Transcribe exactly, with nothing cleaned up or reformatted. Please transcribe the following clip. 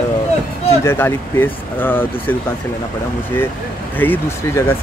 Ginger garlic paste दूसरे दुकान से लेना पड़ा मुझे, दही दूसरी जगह से।